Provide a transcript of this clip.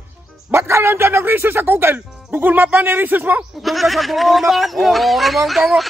Ba't ka lang dyan nag-research sa Google? Google Map ba ni-research mo? Doon ka sa Google Map. Oo, naman ka.